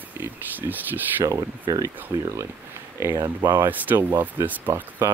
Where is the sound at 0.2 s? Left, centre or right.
Right.